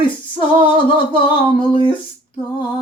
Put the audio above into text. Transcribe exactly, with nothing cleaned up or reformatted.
Писала вам листа.